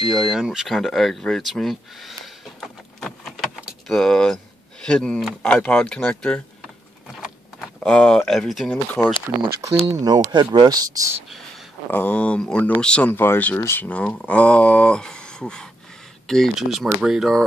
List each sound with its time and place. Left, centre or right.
0.0 s speech: centre
7.6 s speech: centre
8.6 s speech: centre
9.5 s speech: right
10.0 s speech: right
11.9 s speech: left
13.1 s speech: left
13.7 s speech: centre
16.5 s speech: centre